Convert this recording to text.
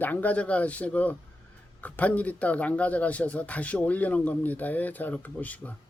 안 가져가시고 급한 일 있다고 안 가져가셔서 다시 올리는 겁니다. 자, 이렇게 보시고.